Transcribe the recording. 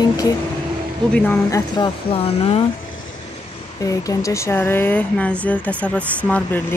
Ki, bu binanın ətraflarını Gəncə şəhəri Mənzil Təsərrüfat İstismar Birliyi.